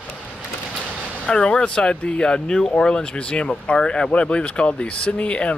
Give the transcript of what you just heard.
All right, we're outside the New Orleans Museum of Art at what I believe is called the Sidney M.